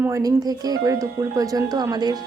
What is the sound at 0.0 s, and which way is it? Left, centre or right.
Speech, centre.